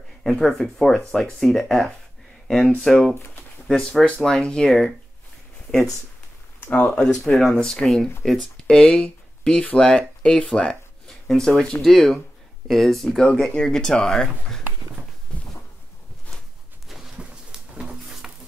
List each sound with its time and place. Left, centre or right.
0.2 s speech: centre
4.0 s speech: centre
6.9 s speech: centre
8.7 s speech: centre
16.8 s a sound: centre
18.0 s music: centre